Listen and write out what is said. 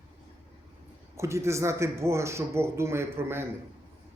Хотіти знати Бога, що Бог думає про мене.